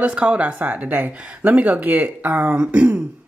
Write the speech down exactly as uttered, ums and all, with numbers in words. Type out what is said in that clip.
It's cold outside today. Let me go get um.